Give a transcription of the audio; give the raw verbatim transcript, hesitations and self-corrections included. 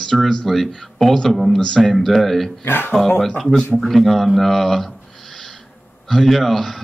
Mysteriously, both of them the same day. Uh, but he was working on, uh, yeah.